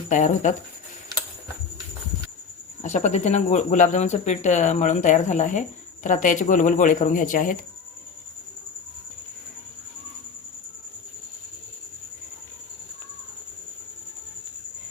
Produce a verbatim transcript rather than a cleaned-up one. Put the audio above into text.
तयार होतात. अशा पद्धतीनं गु गुलाबजामुनचं पीठ मळून तयार झालं आहे. तर आता याचे गोल गोल गोळे करून घ्यायचे आहेत.